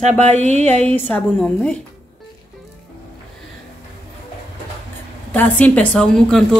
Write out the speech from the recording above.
Sabe aí sabe o nome, né? Tá assim, pessoal, no canto.